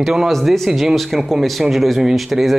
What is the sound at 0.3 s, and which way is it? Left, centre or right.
Speech, centre.